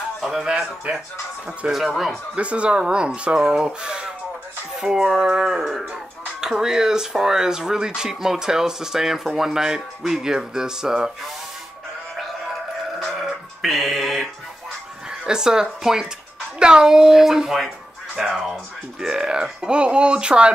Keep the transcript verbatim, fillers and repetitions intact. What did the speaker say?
Other than that, yeah, that's That's it. our room. This is our room. So for Korea, as far as really cheap motels to stay in for one night, we give this uh Beep. It's a point down. It's a point down. Yeah. We'll, we'll try.